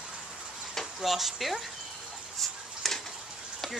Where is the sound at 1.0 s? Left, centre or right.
Centre.